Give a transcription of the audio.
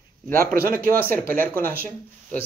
La persona que va a hacer pelear con la Hashem. Entonces,